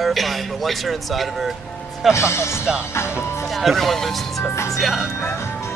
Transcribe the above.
Terrifying, but once you're inside of her, Stop. Everyone loosens up. Stop.